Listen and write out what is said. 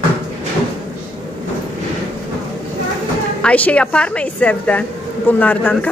Ayşe, yapar mıyız evde bunlardan?